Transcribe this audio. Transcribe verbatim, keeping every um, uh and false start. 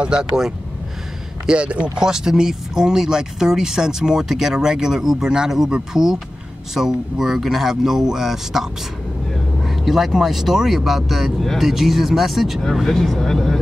How's that going? Yeah, it costed me only like thirty cents more to get a regular Uber, not an UberPool. So we're gonna have no uh, stops. Yeah. You like my story about the, Yeah. the Jesus message? Yeah, religious. I, I,